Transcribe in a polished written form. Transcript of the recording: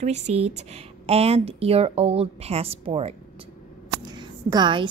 Receipt and your old passport. Guys,